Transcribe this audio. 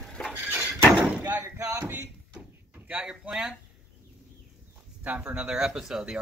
Got your coffee? Got your plant? It's time for another episode of the